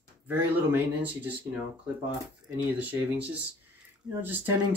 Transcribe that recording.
Very little maintenance. You just, you know, clip off any of the shavings. Just, you know, just tending